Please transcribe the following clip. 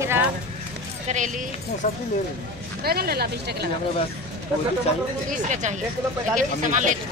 करेली सब्जी ले रहे हैं। बैगन ले ला 20 टका लगा, 20 का चाहिए। एक सामान ले।